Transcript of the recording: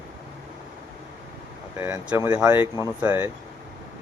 आता यांच्यामध्ये हा एक माणूस आहे.